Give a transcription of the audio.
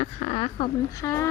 นะคะ ขอบคุณค่ะ